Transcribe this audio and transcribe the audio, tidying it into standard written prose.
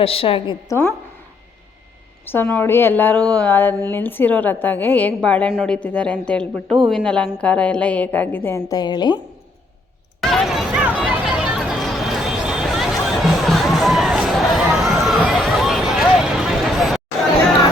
Rush ಆಗಿತ್ತು. So ನೋಡಿ, ಎಲ್ಲರೂ ಅಲ್ಲಿ ನಿಲ್ಲಿಸಿರೋ ರಥಗೆ ಹೇಗೆ ಬಾಳೆಹಣ್ಣು ಹೊಡಿತಿದ್ದಾರೆ ಅಂತ ಹೇಳ್ಬಿಟ್ಟು, ಹೂವಿನ ಅಲಂಕಾರ ಎಲ್ಲ ಹೇಗಾಗಿದೆ ಅಂತ ಹೇಳಿ.